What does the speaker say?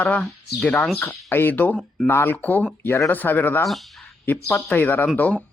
ದಿನಾಂಕ 5/4/2025ರಂದು.